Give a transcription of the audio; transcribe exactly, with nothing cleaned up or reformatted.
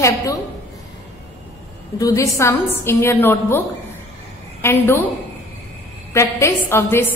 Have to do these sums in your notebook and do practice of this.